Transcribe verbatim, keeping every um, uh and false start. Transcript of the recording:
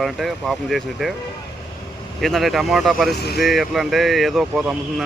అంటే పాపం చేసినట్టే. ఏంటంటే టమాటా పరిస్థితి ఎట్లా అంటే ఏదో కోత అమ్ముతుంది.